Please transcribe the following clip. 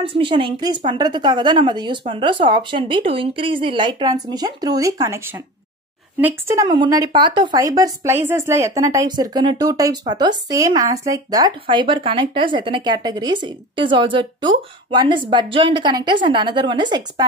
Transmission increase பண்றதுக்காக தான் நம்ம அதை யூஸ் பண்றோம். So option B, to increase the light transmission through the connection. Next நம்ம முன்னாடி பார்த்தோம் ஃபைபர் ஸ்ப்ளைசஸ்ல எத்தனை டைப்ஸ் இருக்குன்னு, டூ டைப்ஸ் பார்த்தோம். Same as like that fibre connectors எத்தனை categories? It is also two. One is butt joint connectors and another one is expand.